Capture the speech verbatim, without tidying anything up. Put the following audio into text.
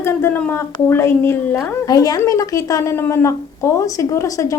Ganda ng mga kulay nila. Ayan, may nakita na naman ako. Siguro sadyang